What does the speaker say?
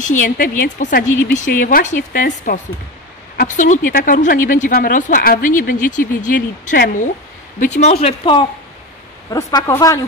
Ściśnięte, więc posadzilibyście je właśnie w ten sposób. Absolutnie taka róża nie będzie Wam rosła, a Wy nie będziecie wiedzieli czemu. Być może po rozpakowaniu.